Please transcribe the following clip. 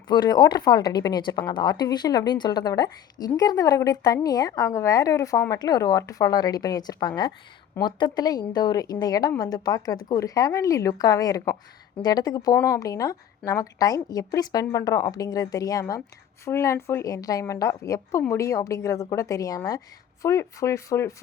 ஒரு water fall ready பண்ணி வச்சுருப்பாங்க. அது ஆர்டிஃபிஷியல் அப்படின்னு சொல்கிறத விட இங்கேருந்து வரக்கூடிய தண்ணியை அவங்க வேறு ஒரு ஃபார்மேட்டில் ஒரு வாட்டர் ஃபாலாக ரெடி பண்ணி வச்சுருப்பாங்க. மொத்தத்தில் இந்த இடம் வந்து பார்க்குறதுக்கு ஒரு ஹெவன்லி லுக்காகவே இருக்கும். இந்த இடத்துக்கு போனோம் அப்படின்னா நமக்கு டைம் எப்படி ஸ்பெண்ட் பண்ணுறோம் அப்படிங்கிறது தெரியாமல் full and full என்டர்டைன்மெண்ட்டாக எப்போ முடியும் அப்படிங்கிறது கூட தெரியாமல் full full full.